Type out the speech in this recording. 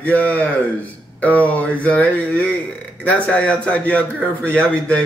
Gosh. Oh, so that's how y'all talk to your girlfriend. Y'all be thinking.